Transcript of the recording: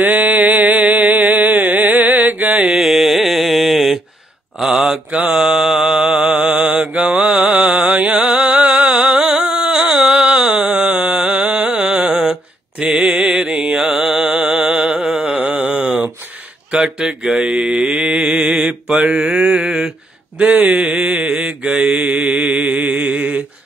गए आका गवाया तेरियां कट गए पर दे गए।